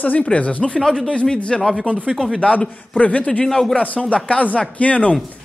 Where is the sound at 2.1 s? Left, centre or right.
Centre.